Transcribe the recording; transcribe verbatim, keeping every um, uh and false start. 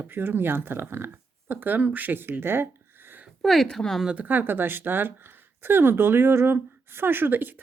Yapıyorum yan tarafına. Bakın bu şekilde. Burayı tamamladık arkadaşlar. Tığımı doluyorum. Son şurada iki